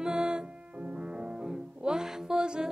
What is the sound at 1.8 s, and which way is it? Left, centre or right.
Music, centre.